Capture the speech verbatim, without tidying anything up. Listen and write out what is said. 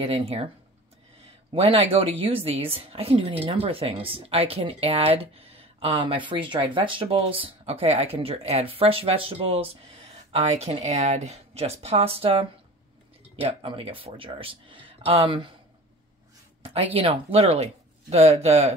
Get in here. When I go to use these, I can do any number of things. I can add um, my freeze-dried vegetables. Okay, I can add fresh vegetables. I can add just pasta. Yep, I'm gonna get four jars. Um, I, you know, literally the, the